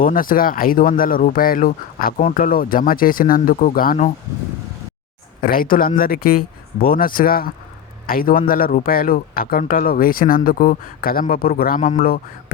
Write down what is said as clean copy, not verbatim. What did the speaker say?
బోనస్గా 500 రూపాయలు అకౌంట్లలో జమ చేసినందుకు గాను రైతులందరికీ బోనస్గా 500 రూపాయలు అకౌంట్లలో వేసినందుకు కదంబాపూర్ గ్రామంలో.